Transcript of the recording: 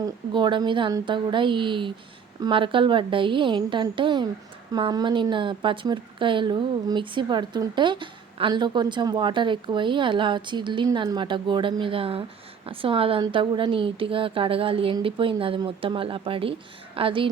గోడ మీద అంతా కూడా ఈ మరకలు పడ్డాయి. ఏంటంటే మా అమ్మ నిన్న పచ్చిమిరపకాయలు మిక్సీ పడుతుంటే అందులో కొంచెం వాటర్ ఎక్కువయ్యి అలా చిల్లిందనమాట గోడ మీద. సో అదంతా కూడా నీట్గా కడగాలి, ఎండిపోయింది అది మొత్తం అలా పడి. అది.